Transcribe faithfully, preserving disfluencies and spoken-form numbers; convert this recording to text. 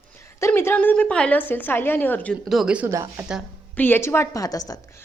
तर मित्रांनो, तुम्ही पाहिलं असेल, सायली आणि अर्जुन दोघेसुद्धा आता प्रियाची वाट पाहत असतात.